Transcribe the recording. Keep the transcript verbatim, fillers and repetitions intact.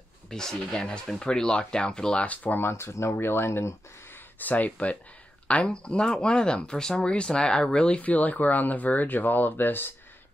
B C, again, has been pretty locked down for the last four months with no real end in sight, but I'm not one of them. For some reason, I, I really feel like we're on the verge of all of this.